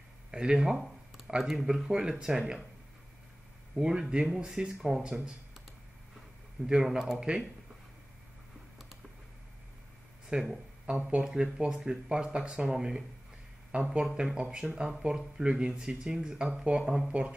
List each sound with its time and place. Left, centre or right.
0.3 s speech: centre
3.7 s speech: centre
6.6 s speech: centre
10.3 s speech: right
11.5 s speech: centre